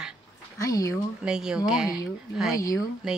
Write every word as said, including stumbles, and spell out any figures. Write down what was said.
啊要。你要嘅。我要，我要。你。